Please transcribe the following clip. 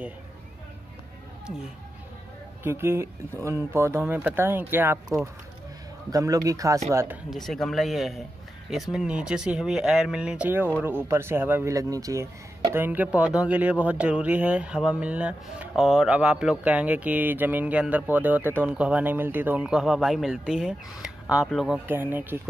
ये क्योंकि उन पौधों में पता है क्या आपको गमलों की ख़ास बात, जैसे गमला ये है, इसमें नीचे से भी एयर मिलनी चाहिए और ऊपर से हवा भी लगनी चाहिए। तो इनके पौधों के लिए बहुत ज़रूरी है हवा मिलना। और अब आप लोग कहेंगे कि ज़मीन के अंदर पौधे होते तो उनको हवा नहीं मिलती, तो उनको हवा भाई मिलती है। आप लोगों के कहने की।